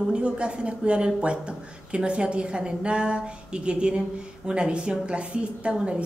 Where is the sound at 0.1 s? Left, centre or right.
Centre.